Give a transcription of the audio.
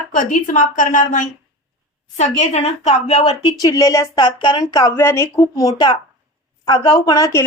कधीच माफ करणार नाही. सगळेजण काव्यावरती चिडलेले असतात, कारण काव्याने खूप मोठा आगाऊपणा केला.